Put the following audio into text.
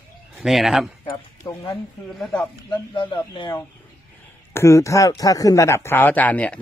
นี่นะครับ ครับ ตรงนั้นคือระดับนั้นระดับแนว คือถ้าขึ้นระดับเท้าอาจารย์เนี่ย